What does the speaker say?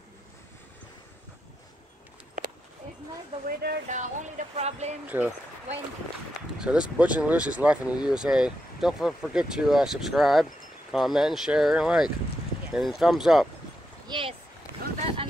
It's nice the weather. The only the problem is windy. So this Butch and Lucy's Life in the USA. Don't forget to subscribe, comment, and share, and like, and thumbs up. Yes. On that.